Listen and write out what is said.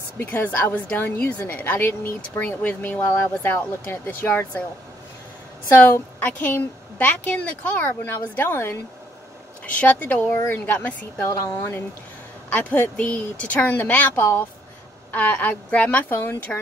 because I was done using it. I didn't need to bring it with me while I was out looking at this yard sale. So I came back in the car when I was done, shut the door and got my seatbelt on, and I put to turn the map off, I grabbed my phone, turned